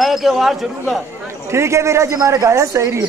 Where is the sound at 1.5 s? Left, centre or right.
Right.